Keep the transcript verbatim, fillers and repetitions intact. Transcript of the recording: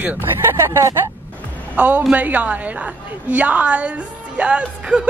Oh my god. Yes, yes.